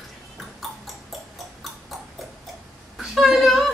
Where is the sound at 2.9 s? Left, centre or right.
Centre.